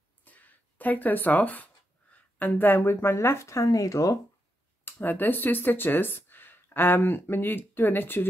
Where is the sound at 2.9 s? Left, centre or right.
Left.